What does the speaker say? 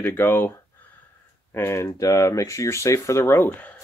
To go and make sure you're safe for the road.